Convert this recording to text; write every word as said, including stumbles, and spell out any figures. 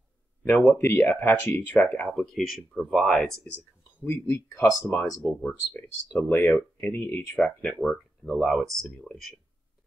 Now, what the Apache H V A C application provides is a completely customizable workspace to lay out any H V A C network and allow its simulation.